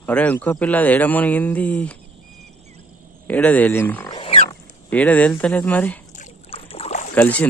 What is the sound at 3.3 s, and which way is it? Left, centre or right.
Speech, centre.